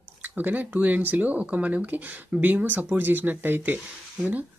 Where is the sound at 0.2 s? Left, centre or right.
Right.